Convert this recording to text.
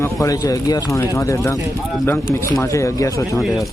મગફળી છે 1176, ડંક મિક્સમાં છે 1176.